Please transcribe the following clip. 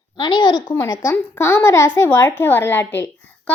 அனைவருக்கும் வணக்கம். காமராசர் வாழ்க்கை வரலாற்றில்.